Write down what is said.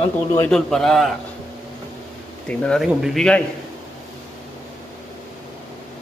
Ang tulo, idol, para tingnan natin kung bibigay.